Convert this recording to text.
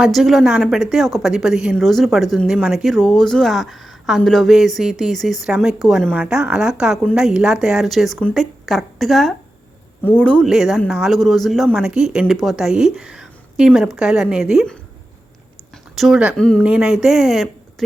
మజ్జిగలో నానబెడితే ఒక 10-15 రోజులు పడుతుంది మనకి. రోజు అందులో వేసి తీసి శ్రమ ఎక్కువ అనమాట. అలా కాకుండా ఇలా తయారు చేసుకుంటే కరెక్ట్గా 3 లేదా 4 రోజుల్లో మనకి ఎండిపోతాయి ఈ మిరపకాయలు అనేది. నేనైతే.